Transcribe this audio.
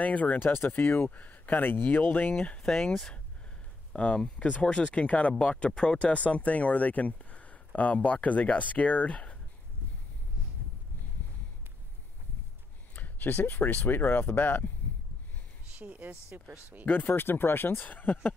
We're going to test a few kind of yielding things because horses can kind of buck to protest something, or they can buck because they got scared. She seems pretty sweet right off the bat. She is super sweet. Good first impressions.